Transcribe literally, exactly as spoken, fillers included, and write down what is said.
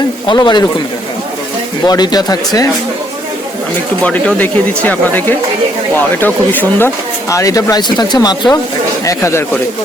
All over এরকমই বডিটা থাকছে। আমি একটু বডিটাও দেখিয়ে দিচ্ছি আপনাদেরকে। ওয়াও, এটাও খুবই সুন্দর। আর এটা প্রাইসও থাকছে মাত্র এক হাজার করে।